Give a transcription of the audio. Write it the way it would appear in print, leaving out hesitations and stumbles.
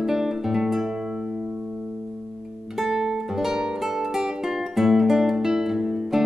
(no speech)